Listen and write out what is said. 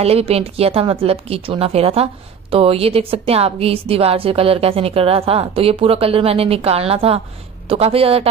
पहले भी पेंट किया था, मतलब कि चूना फेरा था। तो ये देख सकते हैं आपकी इस दीवार से कलर कैसे निकल रहा था। तो ये पूरा कलर मैंने निकालना था, तो काफ़ी ज़्यादा।